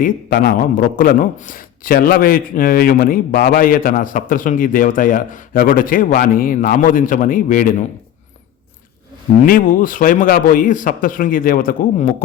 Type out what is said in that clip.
తన మ్రొక్కులను చెల్లవేయుమని బాబాయే తన సప్తశృంగి దేవత ఎగొడచే వాని నామోదించమని వేడెను. నీవు స్వయముగా పోయి సప్తశృంగి దేవతకు మొక్కు.